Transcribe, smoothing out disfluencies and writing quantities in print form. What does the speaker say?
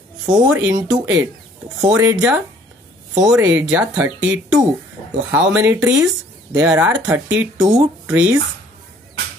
4 into 8, तो 4 8 जा 32। तो how many trees? There are 32 trees.